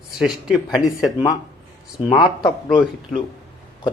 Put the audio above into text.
సృష్టి ఫణిశర్మ, స్మార్త పురోహితులు.